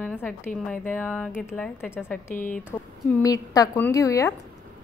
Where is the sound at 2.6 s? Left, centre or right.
Centre.